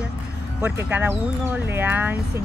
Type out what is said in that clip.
Porque cada uno le ha enseñado.